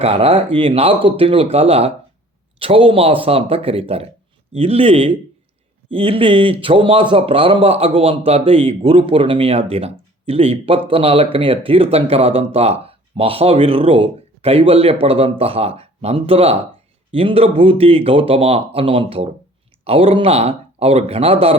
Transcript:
ಪ್ರಕಾರ ಈ 4 ತಿಂಗಳ ಕಾಲ ಚೌಮಾಸ ಅಂತ ಕರೀತಾರೆ. ಇಲ್ಲಿ ಚೌಮಾಸ ಪ್ರಾರಂಭ ಆಗುವಂಥದ್ದೇ ಈ ಗುರುಪೂರ್ಣಿಮೆಯ ದಿನ. ಇಲ್ಲಿ 24ನೆಯ ತೀರ್ಥಂಕರಾದಂಥ ಮಹಾವೀರರು ಕೈವಲ್ಯ ಪಡೆದಂತಹ ನಂತರ ಇಂದ್ರಭೂತಿ ಗೌತಮ ಅನ್ನುವಂಥವ್ರು, ಅವರನ್ನು ಅವರ ಗಣಾಧಾರ.